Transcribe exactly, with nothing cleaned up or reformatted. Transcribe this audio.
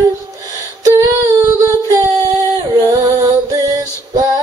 through the perilous fight.